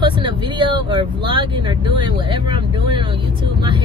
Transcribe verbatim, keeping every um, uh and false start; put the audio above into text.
Posting a video or vlogging or doing whatever I'm doing on YouTube, my